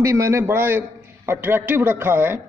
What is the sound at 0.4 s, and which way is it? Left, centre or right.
A man's voice, right.